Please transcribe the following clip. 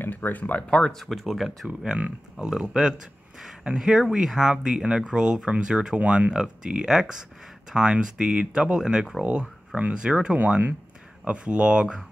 Integration by parts, which we'll get to in a little bit. And here we have the integral from 0 to 1 of dx times the double integral from 0 to 1 of log